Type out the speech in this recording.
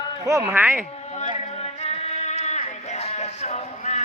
โคมหาย